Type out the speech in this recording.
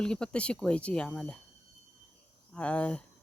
मुलगी फक्त शिकवायची आहे आम्हाला.